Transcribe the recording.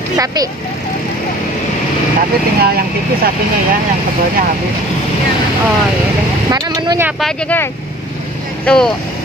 Sapi. Tapi tinggal yang tipis sapinya ya, yang tebalnya habis. Oh iya. Mana menunya apa aja guys? Tuh.